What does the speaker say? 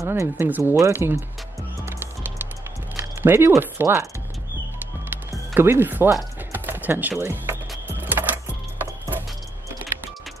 I don't even think it's working. Maybe we're flat. Could we be flat, potentially?